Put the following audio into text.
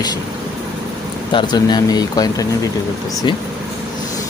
বেশি, তার জন্য আমি এই কয়েনটা নিয়ে ভিডিও করতেছি।